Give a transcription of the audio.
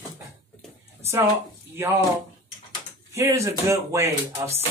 So, y'all, here's a good way of